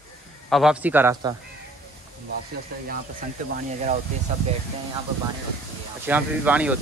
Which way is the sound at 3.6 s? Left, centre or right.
Right.